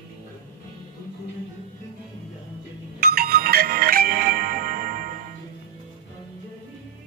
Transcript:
(no speech)